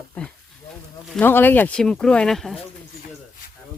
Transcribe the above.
ไป น้องอเล็กอยากชิมกล้วยนะคะ Welding together.